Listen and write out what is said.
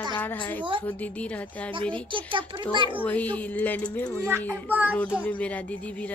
है, एक ठो दीदी रहता है मेरी, तो वही लाइन में वही रोड में मेरा दीदी भी।